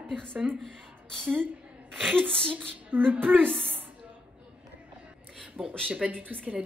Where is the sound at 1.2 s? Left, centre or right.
Right.